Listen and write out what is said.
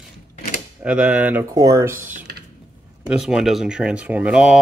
And then, of course, this one doesn't transform at all.